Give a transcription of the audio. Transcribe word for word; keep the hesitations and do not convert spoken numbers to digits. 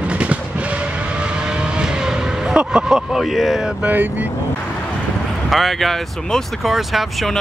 Oh yeah, baby. All right guys, so most of the cars have shown up.